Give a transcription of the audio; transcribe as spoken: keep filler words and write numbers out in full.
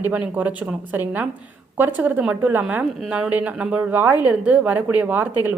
கண்டிப்பாக நீங்கள் குறைச்சிக்கணும், சரிங்களா? குறைச்சிக்கிறது மட்டும் இல்லாமல் நம்மளுடைய நம்மளோட வாயிலிருந்து வரக்கூடிய வார்த்தைகள்.